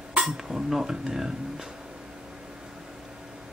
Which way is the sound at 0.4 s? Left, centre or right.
Centre.